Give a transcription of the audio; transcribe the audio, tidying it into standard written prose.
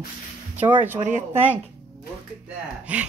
George, what do you think? Look at that.